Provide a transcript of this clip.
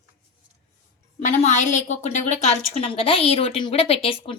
మనం ఆయిల్ లేకోకుండా కూడా కాల్చుకున్నాం కదా, ఈ రోటీని కూడా పెట్టేసుకుంటాం.